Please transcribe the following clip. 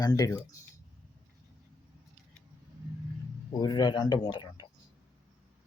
2 രൂപ. 1 രൂപ രണ്ട് മോഡലുണ്ട്.